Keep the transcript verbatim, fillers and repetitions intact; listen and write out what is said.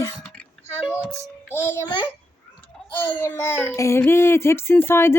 Havuç, elma, elma. Evet, hepsini saydım.